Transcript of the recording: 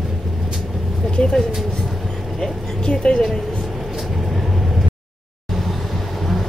いや、携帯じゃないです。え？携帯じゃないです。